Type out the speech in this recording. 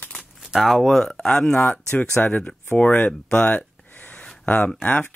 I'm not too excited for it, but after.